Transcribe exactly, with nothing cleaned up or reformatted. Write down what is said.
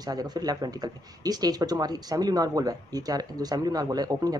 से आ जाएगा फिर लेफ्ट वेंट्रिकल पे। इस स्टेज पर जो हमारी सेमिलुनार वॉल्व है, ये क्या जो सेमिलुनार वॉल्व है ओपनिंग है।